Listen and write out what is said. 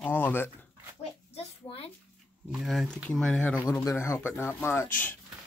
All of it. Wait, just one? Yeah, I think he might have had a little bit of help, but not much.